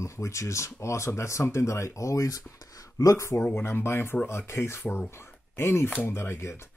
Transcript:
which is awesome. That's something that I always look for when I'm buying for a case for any phone that I get.